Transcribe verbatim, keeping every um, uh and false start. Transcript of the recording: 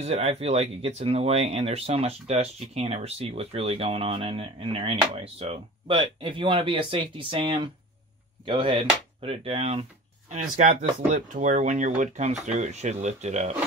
It, I feel like it gets in the way, and there's so much dust you can't ever see what's really going on in, in there anyway. So, but if you want to be a safety Sam, go ahead, put it down. And it's got this lip to where when your wood comes through, it should lift it up.